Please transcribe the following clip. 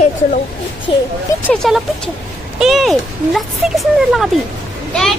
चलो पीछे पीछे चलो पीछे। ए लस्सी किसने ला दी?